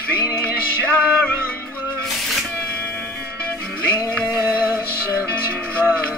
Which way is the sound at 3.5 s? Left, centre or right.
Centre.